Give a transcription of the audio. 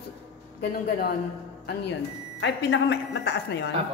Ganon-ganon. Ano yun? Ay, pinakamataas na yun? Apo.